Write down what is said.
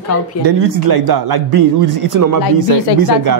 Then you eat it like that, like beans. We eating normal beans, exactly.